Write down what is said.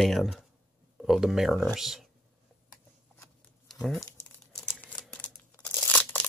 Of the Mariners. All right.